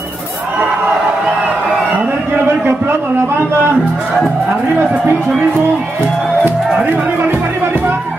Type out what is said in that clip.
A ver, quiero ver que aplauda la banda. Arriba ese pinche ritmo. Arriba, arriba, arriba, arriba, arriba.